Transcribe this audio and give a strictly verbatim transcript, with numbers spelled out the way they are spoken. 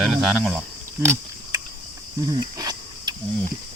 എന്തായാലും സാധനം കൊള്ളാം. ഉം. ഉം. ഉം.